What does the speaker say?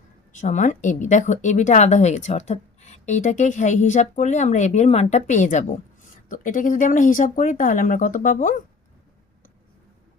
সমান এবি। দেখো, এবিটা আলাদা হয়ে গেছে, অর্থাৎ এইটাকে হিসাব করলে আমরা এবি এর মানটা পেয়ে যাব। তো এটাকে যদি আমরা হিসাব করি, তাহলে আমরা কত পাবো?